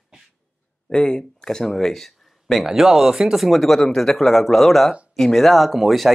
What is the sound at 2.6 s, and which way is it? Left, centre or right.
Speech, centre.